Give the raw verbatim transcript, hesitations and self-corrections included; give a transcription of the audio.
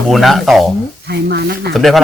บูรณะต่อ ใครมานักหนา สมเด็จพระ